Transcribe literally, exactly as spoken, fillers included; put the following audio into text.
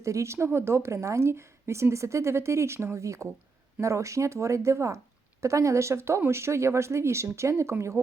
Річного до, принаймні, вісімдесятидев'ятирічного віку. Нарощення творить дива. Питання лише в тому, що є важливішим чинником його.